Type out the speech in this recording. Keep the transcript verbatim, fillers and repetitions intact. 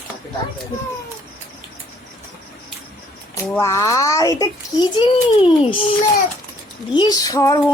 Wow, এটা কি জিনিস? দিয়ে সর্ব।